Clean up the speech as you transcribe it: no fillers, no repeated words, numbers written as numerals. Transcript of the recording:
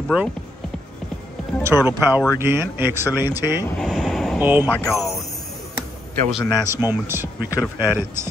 Bro. Turtle power again. Excelente. Oh my God. That was a nice moment. We could have had it.